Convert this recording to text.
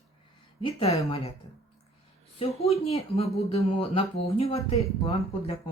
Вітаю, малята! Сьогодні ми будемо наповнювати банку для